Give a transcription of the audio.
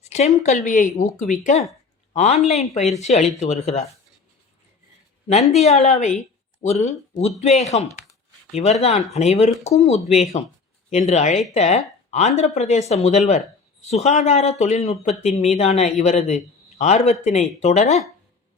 Stem கல்வியை ஊக்குவிக்க online பயிற்சி அளித்து வருகிறார். நந்தியாலாவை ஒரு உத்வேகம், இவர்தான் அனைவருக்கும் உத்வேகம் என்று அழைத்த ஆந்திர பிரதேச முதல்வர் சுகாதார தொழில்நுட்பத்தின் மீதான இவரது ஆர்வத்தினை தொடர.